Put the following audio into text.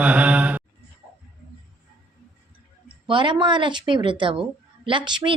Varamahalakshmi ವ್ರತವು Lakshmi.